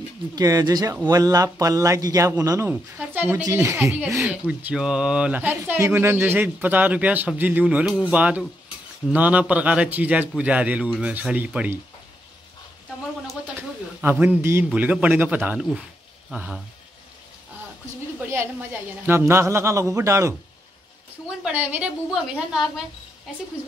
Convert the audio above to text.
क्या जैसे वल्ला पल्ला की क्या कुना नु उज्जोला की कुनन जैसे 50 रुपया सब्जी लिउनु होला, वो बाद नाना प्रकार चीज आज पूजा देलु उसमें सड़ी पड़ी। अपन दिन भूल के बनेगा पधान। उफ आहा खुशबू तो बढ़िया है ना, मजा आ गया ना। नाक लगा लगू डाड़ो सुमन पड़ा है मेरे बुबू हमेशा नाक में ऐसे खुशबू।